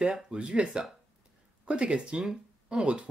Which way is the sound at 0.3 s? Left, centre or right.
Right.